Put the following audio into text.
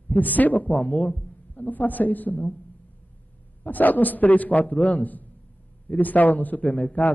Receba com amor, mas não faça isso não. Passados uns 3, 4 anos, ele estava no supermercado.